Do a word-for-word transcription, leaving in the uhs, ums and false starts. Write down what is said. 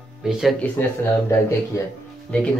बेशक इसने सलाम डर के किया है, लेकिन।